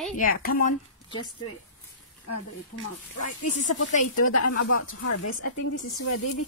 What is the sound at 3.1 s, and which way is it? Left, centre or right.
A woman's voice, left.